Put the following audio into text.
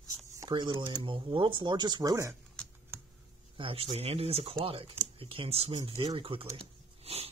Great little animal. World's largest rodent, actually, and it is aquatic. It can swim very quickly.